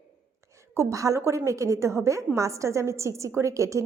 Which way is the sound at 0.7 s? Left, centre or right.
Right.